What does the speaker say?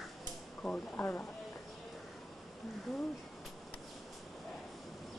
Called arak. There goes.